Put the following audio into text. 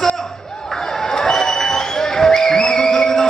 Il manque encore des.